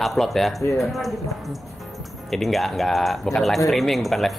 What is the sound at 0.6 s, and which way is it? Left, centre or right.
Speech, left.